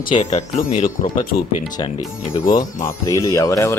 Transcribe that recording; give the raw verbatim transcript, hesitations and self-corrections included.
చేటట్లు మీరు కృప చూపించండి. ఇదిగో మా ప్రియులు ఎవరెవరు.